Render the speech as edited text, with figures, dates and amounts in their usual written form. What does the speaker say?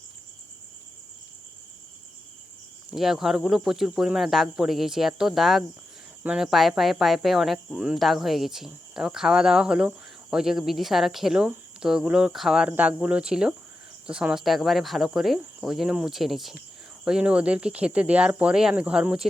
যা ঘরগুলো প্রচুর পরিমাণে দাগ পড়ে গেছে, এত দাগ, মানে পায়ে পায়ে পায়ে পায়ে অনেক দাগ হয়ে গেছে। তারপর খাওয়া দাওয়া হলো, ওই যে বিদিশারা খেলো, তো ওগুলো খাওয়ার দাগগুলো ছিল, তো সমস্ত একবারে ভালো করে ওই জন্য মুছে নিচ্ছি। ওই জন্য ওদেরকে খেতে দেওয়ার পরে আমি ঘর মুছি।